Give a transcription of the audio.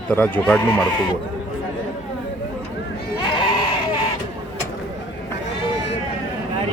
ಥರ ಜುಗಾಡ್ನು ಮಾಡ್ಕೋಬೋದು.